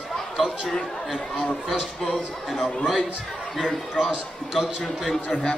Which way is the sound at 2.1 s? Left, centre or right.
Centre.